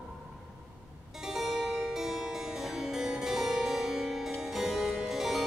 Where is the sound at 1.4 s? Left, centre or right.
Centre.